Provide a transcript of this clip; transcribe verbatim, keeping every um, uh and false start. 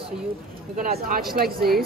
So you, you're gonna touch like this.